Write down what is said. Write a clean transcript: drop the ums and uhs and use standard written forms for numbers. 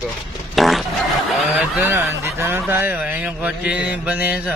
Ito na, andito na tayo. Ayan yung kotse ni Vanessa.